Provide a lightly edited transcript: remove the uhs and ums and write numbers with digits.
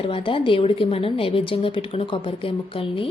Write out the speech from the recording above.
తర్వాత దేవుడికి మనం నైవేద్యంగా పెట్టుకున్న కొబ్బరికాయ ముక్కల్ని